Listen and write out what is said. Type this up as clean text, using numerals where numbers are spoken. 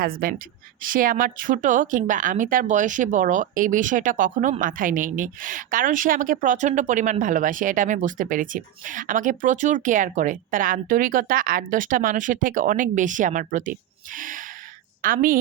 Husband. সে আমার ছোট কিংবা আমি তার বয়সে বড়, এই বিষয়টা কখনো মাথায় নেইনি, কারণ সে আমাকে প্রচণ্ড পরিমাণ ভালোবাসে, এটা আমি বুঝতে পেরেছি। আমাকে প্রচুর কেয়ার করে, তার আন্তরিকতা 8-10টা মানুষের থেকে অনেক বেশি আমার প্রতি। আমি।